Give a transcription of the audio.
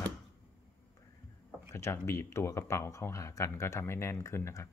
ก็จะบีบตัวกระเป๋าเข้าหากันก็ทำให้แน่นขึ้นนะครับ